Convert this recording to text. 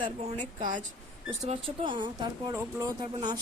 তারপর অনেক কাজ, বুঝতে পারছো তো? তারপর ওগুলো, তারপর।